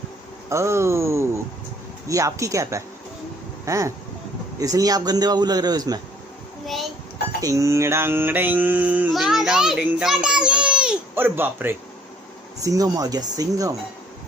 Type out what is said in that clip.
ओ, ये आपकी कैप है, हैं? इसलिए आप गंदे बाबू लग रहे हो इसमें। टिंग डंग डिंग डिंग डंग डिंग डंग डिंग। अरे बाप रे, सिंघम आ गया, सिंघम।